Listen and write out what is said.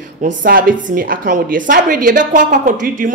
Wo nsa bɛtumi aka wo deɛ. Saa bere deɛ yɛbɛkɔ akɔduidui mu.